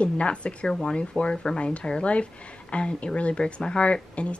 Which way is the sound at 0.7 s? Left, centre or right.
Centre.